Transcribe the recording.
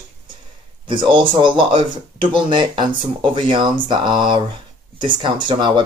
There's also a lot of double knit and some other yarns that are discounted on our website.